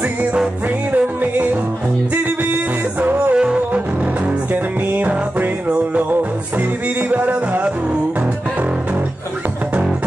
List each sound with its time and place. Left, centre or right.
0.9 s music: right
3.3 s music: right
4.9 s music: right